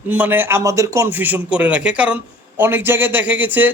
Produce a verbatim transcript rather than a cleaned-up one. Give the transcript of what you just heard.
মানে আমাদের কনফিউশন করে রাখে। কারণ অনেক জায়গায় দেখা গেছে।